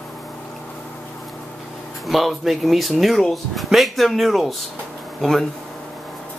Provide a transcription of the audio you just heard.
Mom's making me some noodles. Make them noodles, woman.